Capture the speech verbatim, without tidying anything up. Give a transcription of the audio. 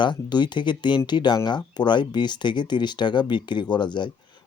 দুই থেকে তিনটি ডাঙা প্রায় বিশ থেকে তিরিশ টাকা বিক্রি করা যায়।